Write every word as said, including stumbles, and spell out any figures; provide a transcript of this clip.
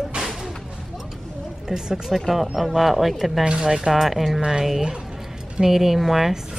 This looks like a, a lot like the bangle I got in my Nadine West.